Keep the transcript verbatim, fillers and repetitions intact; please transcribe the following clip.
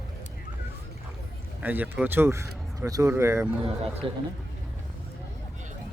এই যে প্রচুর প্রচুর ময়ূর আছে এখানে।